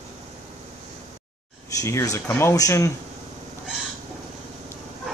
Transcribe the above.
She hears a commotion.